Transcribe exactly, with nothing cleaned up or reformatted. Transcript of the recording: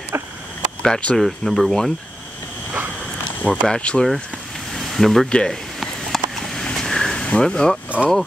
Bachelor number one or bachelor number gay? What? Oh, oh.